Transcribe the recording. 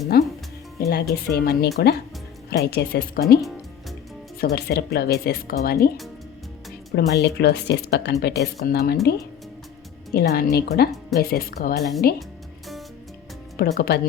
ఇలాగే సేమ్ అన్నీ కూడా ఫ్రై చేసేసుకొని షుగర్ సిరప్లో వేసేసుకోవాలి. ఇప్పుడు మళ్ళీ క్లోజ్ చేసి పక్కన పెట్టేసుకుందామండి. ఇలా అన్నీ కూడా వేసేసుకోవాలండి. ఇప్పుడు ఒక 10